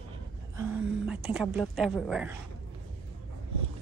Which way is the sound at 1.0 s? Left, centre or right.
Centre.